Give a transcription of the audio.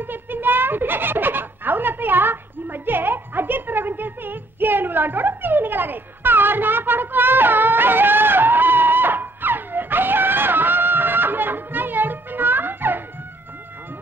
చెప్పిందా? అవునత్తయ్య, ఈ మధ్య అజీర్త రోగం చేసి ఏనుగు లాంటి పీనుగలాగా. నా కొడుకు. ఎందుకురా ఏడుస్తున్నా?